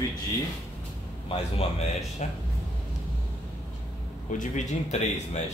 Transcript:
Dividir mais uma mecha. Vou dividir em três mechas.